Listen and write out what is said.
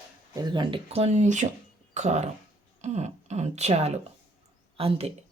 ఇదిగోండి కొంచెం కారం చాలు, అంతే.